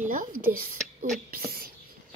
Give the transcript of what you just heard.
Love this. Oops.